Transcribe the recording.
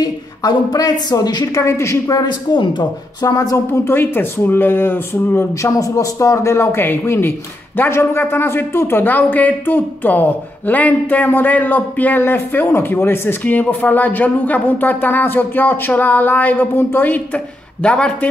Ad un prezzo di circa 25 euro di sconto su Amazon.it, diciamo sullo store della OK. Quindi da Gianluca Attanasio è tutto, da OK è tutto. Lente modello PLF1, chi volesse scrivere può farlo a gianluca.attanasio@live.it. Da parte